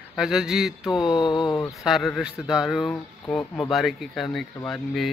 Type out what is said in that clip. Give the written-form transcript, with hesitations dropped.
अच्छा जी, तो सारे रिश्तेदारों को मुबारकी करने के बाद में।